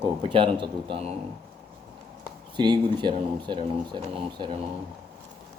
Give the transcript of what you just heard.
ఉపచారం చదువుతాను. శ్రీ గురు శరణం శరణం శరణం శరణం.